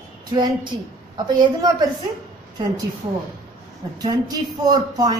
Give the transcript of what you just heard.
20. அப்போ எதுமா பெருசு? 24. 24.